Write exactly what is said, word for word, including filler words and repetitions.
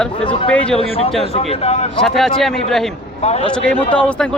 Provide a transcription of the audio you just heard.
Facebook page এবং YouTube channel থেকে সাথে আছি আমি ইব্রাহিম। দর্শক, এই মুহূর্তে অবস্থান।